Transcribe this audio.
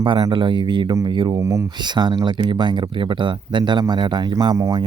പറയണ്ടല്ലോ, ഈ വീടും ഈ റൂമും ഈ സാധനങ്ങളൊക്കെ എനിക്ക് ഭയങ്കര പ്രിയപ്പെട്ടതാണ്. ഇതെന്റെ അലമാരേട്ടാ, എനിക്ക് മാമ വാങ്ങി.